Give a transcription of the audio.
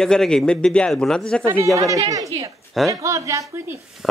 जगह रखी, मैं ब्याह बना तो सका कि जगह रखी। हैं? एक और जात कोई नहीं।